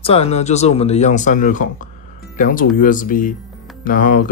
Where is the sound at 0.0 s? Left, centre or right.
Centre.